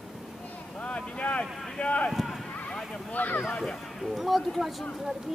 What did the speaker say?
Да, меняй, меняй! Ваня, много, Ваня. Mă duc la central.